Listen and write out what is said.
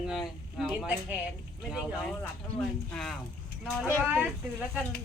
ไงเหงา เห็น ไหม แต่แขนไม่ได้เหงาหลับทั้งวัน อ้าว นอนแล้วตื่นแล้วกัน